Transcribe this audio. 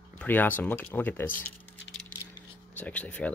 Pretty awesome. Look at this. It's actually fairly